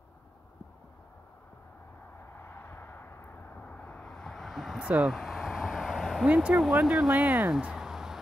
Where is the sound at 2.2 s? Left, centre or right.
Left; by 6.3 s centre.